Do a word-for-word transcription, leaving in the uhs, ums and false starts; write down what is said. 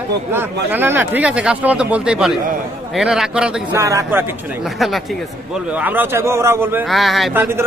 না না না, ঠিক আছে, কাস্টমার তো বলতেই পারে, এখানে রাগ করার তো কিছু নাই। না, রাগ করা কিচ্ছু নাই। না না, ঠিক আছে। বলবে, আমরাও চাইবো, ওরাও বলবে। হ্যাঁ হ্যাঁ। তার ভিতরে।